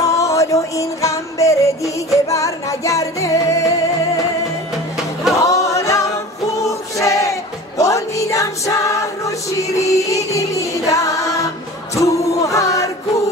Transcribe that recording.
حال و این غم بره دیگه بر نگرده. حالم خوب شه قول می‌دم شهر و شیرینی می‌دم تو هر.